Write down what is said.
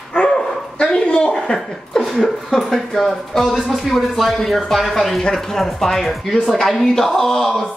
I need more. Oh my God. Oh, this must be what it's like when you're a firefighter and you're trying to put out a fire. You're just like, I need the hose.